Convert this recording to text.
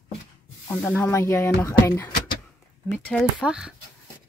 Und dann haben wir hier ja noch ein Mittelfach.